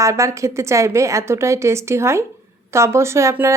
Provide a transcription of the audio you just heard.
বারবার খেতে চাইবে, এতটাই টেস্টি হয়। তো অবশ্যই আপনারা